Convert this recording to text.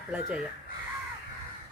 Apply ചെയ്യാം.